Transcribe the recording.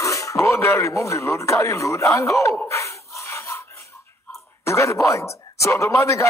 Go there, remove the load, carry load, and go. You get the point? So automatically.